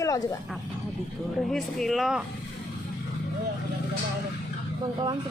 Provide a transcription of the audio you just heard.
Sekilo juga. Atau digoreng. Ubi sekilo. Bengkoang.